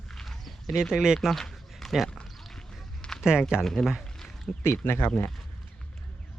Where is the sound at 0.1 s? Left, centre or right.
Centre.